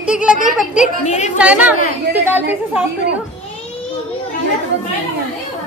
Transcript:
Peptic लग गई, peptic. मेरे साइमा, तो गाल पे से साफ करियो।